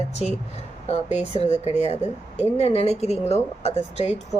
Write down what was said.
பேசுகிறது கிடையாது. என்ன நினைக்கிறீங்களோ அதை ஸ்ட்ரெயிட்.